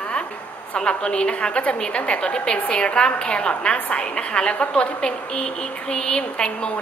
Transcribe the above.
สำหรับตัวนี้นะคะก็จะมีตั้งแต่ตัวที่เป็นเซรั่มแครอทหน้าใสนะคะ แล้วก็ตัวที่เป็น EE ครีมแตงโม